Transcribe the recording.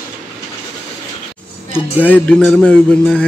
तो guys dinner में अभी बनना है।